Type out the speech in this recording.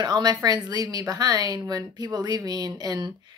When all my friends leave me behind, when people leave me and